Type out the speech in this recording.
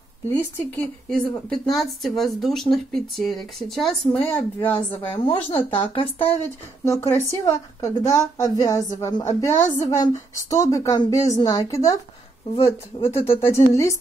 Листики из 15 воздушных петелек. Сейчас мы обвязываем. Можно так оставить, но красиво, когда обвязываем. Обвязываем столбиком без накидов. Вот этот один лист.